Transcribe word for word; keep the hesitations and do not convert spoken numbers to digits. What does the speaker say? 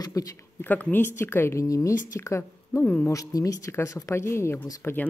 Быть, как мистика или не мистика. Ну, может, не мистика, а совпадение, господи.